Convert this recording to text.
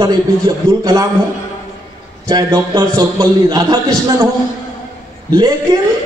APJ Abdul Kalam हो, चाहे doctor Sarvepalli Radhakrishnan हो, लेकिन।